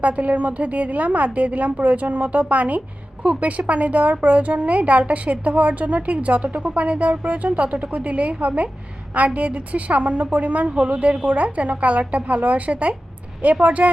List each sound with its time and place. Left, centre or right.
0.0 s a woman's voice: right